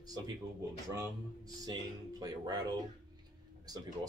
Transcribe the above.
Some people will drum, sing, play a rattle. Some people